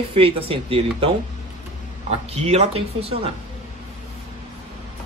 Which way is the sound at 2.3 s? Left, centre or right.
Right.